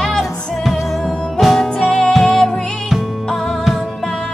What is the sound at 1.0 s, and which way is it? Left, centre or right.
Music, centre.